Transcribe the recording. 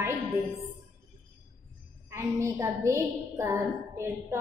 Like this and make a big curve till top.